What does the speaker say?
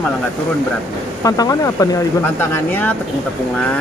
Malah nggak turun beratnya. Pantangannya apa nih, Igun? Pantangannya tepung-tepungan.